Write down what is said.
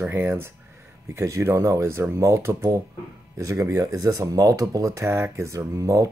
Their hands, because you don't know. Is there multiple? Is there going to be is this a multiple attack? Is there